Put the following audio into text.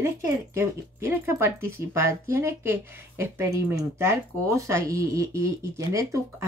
Tienes que participar, tienes que experimentar cosas y tener tus